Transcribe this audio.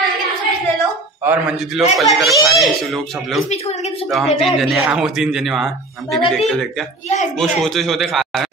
और मंजू लोग पल्ली तरफ खा रहे हैं, इस लोग सब लोग। तो हम तीन जने यहाँ, वो तीन जने वहाँ, हम टीवी देखते देखते वो सोते सोते खा रहे हैं।